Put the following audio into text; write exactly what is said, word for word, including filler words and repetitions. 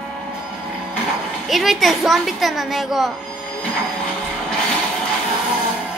Идвайте зомбита на него.